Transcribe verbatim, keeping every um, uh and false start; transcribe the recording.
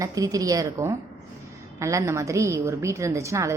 திரி திரியாக இருக்கும். நல்லா இந்த மாதிரி ஒரு பீட் இருந்துச்சுன்னா அதை.